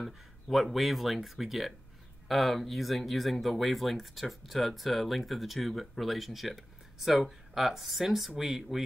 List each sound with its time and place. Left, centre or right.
0.0 s speech: centre